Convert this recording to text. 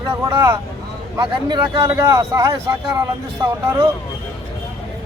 కూడా మాకు అన్ని రకాలుగా సహాయ సహకారాలు అందిస్తూ ఉంటారు.